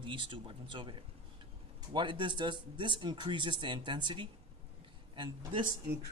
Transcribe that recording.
These two buttons over here. What this does, this increases the intensity and this